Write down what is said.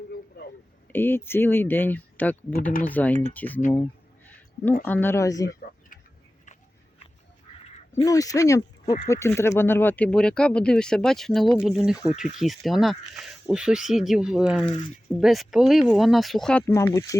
І цілий день так будемо зайняті знову. Ну, а наразі. Ну, і свиням потім треба нарвати буряка, бо дивлюся, бачу, вони лободу не хочуть їсти. Вона у сусідів без поливу, вона суха, мабуть.